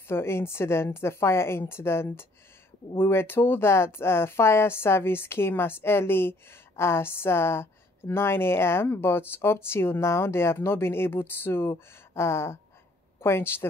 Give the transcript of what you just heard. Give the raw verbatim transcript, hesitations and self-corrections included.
The incident, the fire incident. We were told that uh, fire service came as early as uh, nine A M, but up till now, they have not been able to uh, quench the